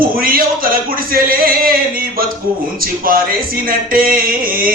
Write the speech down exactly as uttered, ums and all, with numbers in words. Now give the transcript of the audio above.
ఊరి అవతల గుడిసెలే నీ బతుకు ఉంచి పారేసినట్టే.